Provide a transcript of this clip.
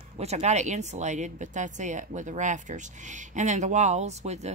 which I got it insulated, but that's it with the rafters. And then the walls with the